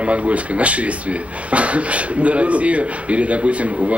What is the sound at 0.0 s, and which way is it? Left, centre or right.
Speech, right.